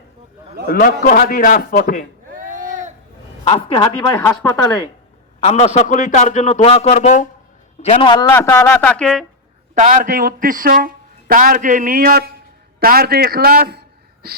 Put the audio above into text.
লক্ষ হাদি রাজপথে। আজকে হাদি ভাই হাসপাতালে, আমরা সকলেই তার জন্য দোয়া করব যেন আল্লাহ তাআলা তাকে তার যে উদ্দেশ্য, তার যে নিয়ত, তার যে ইখলাস।